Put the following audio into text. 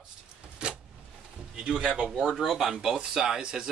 You do have a wardrobe on both sides, has